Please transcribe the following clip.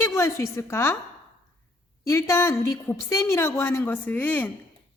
구할 수 있을까? 일단 우리 곱셈이라고 하는 것은